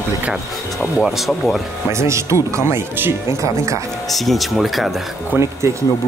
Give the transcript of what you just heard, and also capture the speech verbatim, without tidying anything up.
Molecada, só bora, só bora. Mas antes de tudo, calma aí. Ti, vem cá, vem cá. Seguinte, molecada, conectei aqui meu